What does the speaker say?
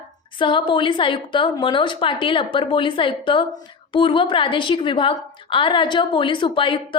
सह पोलीस आयुक्त, Manoj Patil, upper police आयुक्त, पूर्व प्रादेशिक विभाग, आर राजा, पोलीस उपायुक्त.